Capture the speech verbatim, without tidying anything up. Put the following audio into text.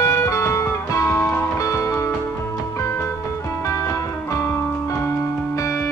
(no speech)